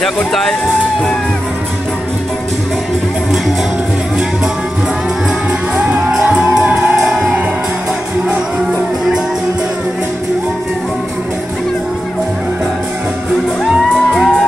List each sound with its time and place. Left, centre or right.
0.0 s speech: centre
5.8 s music: right
13.7 s music: centre